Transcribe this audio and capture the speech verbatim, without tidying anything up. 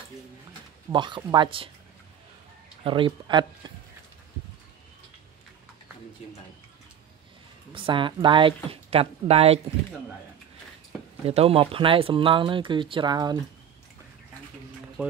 បោះក្បាច់រៀបឥដ្ឋផ្សារដែកកាត់ដែកនិយាយទៅមកផ្នែកសំណង់ហ្នឹងគឺច្រើន។ ធ្វើ។